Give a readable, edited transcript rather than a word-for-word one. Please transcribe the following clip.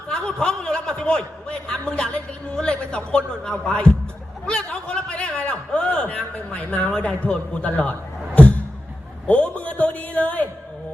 สาวกูท้องมึงยังรับมาสิโว้ย กูไม่ทำมึงอยากเล่นกันมึงก็เล่นไปสองคนนนเอาไป มึงเล่นสองคนแล้วไปได้ไงเรา เออ นางใหม่ๆมาไม่ได้โทษกูตลอด โอ้มึงอะตัวดีเลย โอ้